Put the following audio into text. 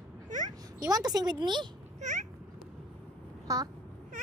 Huh? You want to sing with me? Huh? Huh?